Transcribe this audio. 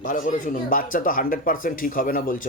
ভালো করে শুনুন, বাচ্চা তো 100% ঠিক হবে না বলছে।